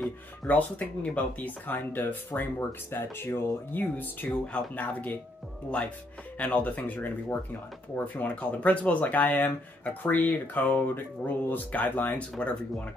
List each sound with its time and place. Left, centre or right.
0.5 s speech: centre; by 3.5 s left
3.7 s speech: left
6.3 s speech: centre